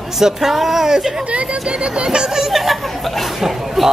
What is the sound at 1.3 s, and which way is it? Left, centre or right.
Speech, right.